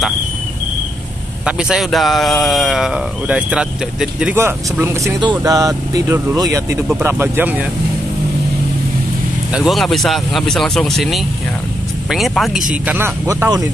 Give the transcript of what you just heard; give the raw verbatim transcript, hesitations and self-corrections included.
Nah, tapi saya udah udah istirahat. Jadi, jadi gue sebelum kesini tuh udah tidur dulu ya, tidur beberapa jam ya. Dan gue nggak bisa nggak bisa langsung kesini ya. Pengennya pagi sih, karena gue tahu nih.